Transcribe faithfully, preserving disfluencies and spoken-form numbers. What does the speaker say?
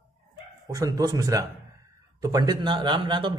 और संतोष मिश्रा। तो पंडित रामनाथ।